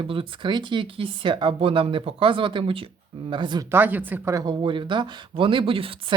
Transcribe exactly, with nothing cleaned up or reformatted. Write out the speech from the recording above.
Будуть скриті якісь, або нам не показуватимуть м, результатів цих переговорів. Да? Вони будуть в.